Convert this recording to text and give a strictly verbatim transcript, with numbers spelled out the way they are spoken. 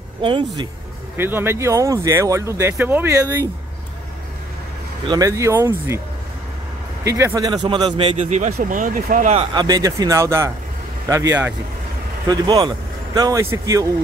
onze. Fez uma média de onze. É, o óleo do Dash é bom mesmo, hein? Fez uma média de onze. Quem tiver fazendo a soma das médias aí, vai somando e fala a média final da, da viagem. Show de bola? Então esse aqui, o